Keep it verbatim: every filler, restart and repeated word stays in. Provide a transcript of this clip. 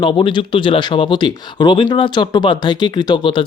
নবনিযুক্ত জেলা সভাপতি রবীন্দ্রনাথ চট্টোপাধ্যায়কে কৃতজ্ঞতা।